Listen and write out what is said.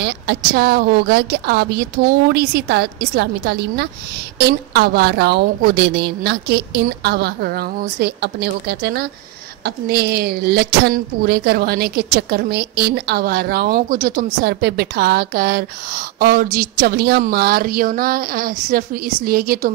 अच्छा होगा कि आप ये थोड़ी सी इस्लामी तालीम ना इन आवाराओं को दे दें, ना कि इन आवाराओं से अपने, वो कहते हैं ना, अपने लक्षण पूरे करवाने के चक्कर में इन आवाराओं को जो तुम सर पे बिठा कर और जी चवलियाँ मार रही हो ना, सिर्फ इसलिए कि तुम।